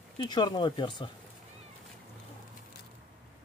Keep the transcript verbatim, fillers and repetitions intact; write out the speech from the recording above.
И черного перца.